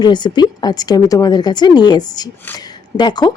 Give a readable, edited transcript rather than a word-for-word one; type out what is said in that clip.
Recipe আজকে আমি তোমাদের কাছে নিয়ে এসেছি। দেখো।